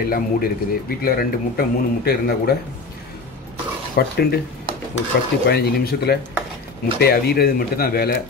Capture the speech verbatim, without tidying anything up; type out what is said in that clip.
எல்லாம் மூடி இருக்குது. வீட்டில் ரெண்டு முட்டை மூணு முட்டை இருந்தால் கூட பட்டுண்டு ஒரு பத்து பதினஞ்சு நிமிஷத்தில் முட்டையை அவிகிறது மட்டும்தான் வேலை.